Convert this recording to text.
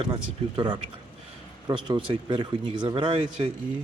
Півторачка. Просто оцей переходник забирається і.